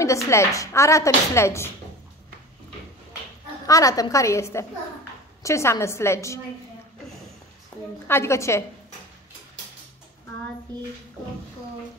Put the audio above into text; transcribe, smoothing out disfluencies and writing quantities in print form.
The sledge. Arată-mi sledge. Arată-mi care este. Ce înseamnă sledge? Adică ce? Adică că.